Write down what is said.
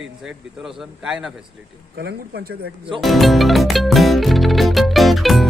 Inside भितर वचोन कांय ना facility. Calangute panchayat act. So.